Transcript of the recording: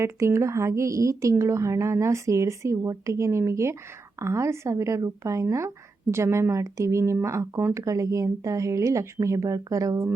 2 ತಿಂಗಳು ಹಾಗೆ ಈ ತಿಂಗಳು ಹಣನ ಸೇರಿಸಿ ಒಟ್ಟಿಗೆ ನಿಮಗೆ 6,000 ರೂಪಾಯಿನ ಜಮೆ ಮಾಡ್ತೀವಿ ನಿಮ್ಮ ಅಕೌಂಟ್ಗಳಿಗೆ ಅಂತ ಹೇಳಿ ಲಕ್ಷ್ಮೀ ಹೆಬ್ಬಾಳ್ಕರ್ ಅವರು.